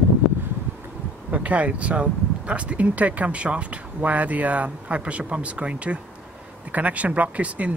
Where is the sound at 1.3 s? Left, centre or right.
Right.